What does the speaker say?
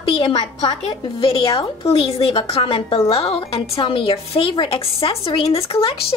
In My Pocket video. Please leave a comment below and tell me your favorite accessory in this collection.